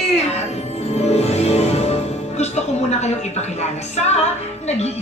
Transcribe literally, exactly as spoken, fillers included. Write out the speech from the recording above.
Gusto ko muna kayong ipakilala sa nag.